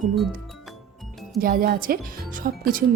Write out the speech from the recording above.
হলুদ যা যা আছে সব কিছু।